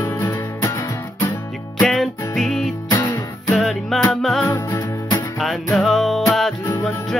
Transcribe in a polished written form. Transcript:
You can't be too flirty, mama. I know how to undress.